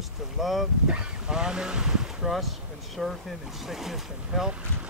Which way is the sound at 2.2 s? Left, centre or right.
Centre.